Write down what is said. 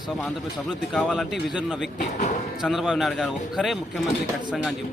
ఆంధ్రప్రదేశ్ అభివృద్ధి కావాలంటే విజన్ ఉన్న వ్యక్తి చంద్రబాబు నాయుడు గారు ఒక్కరే ముఖ్యమంత్రి ఖచ్చితంగా అని చెప్పి.